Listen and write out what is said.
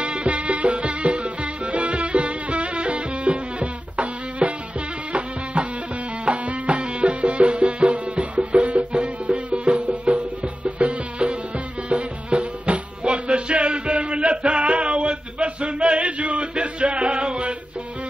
وەختە شێل بم لە تاوت بە سورمەی جووت چاوت.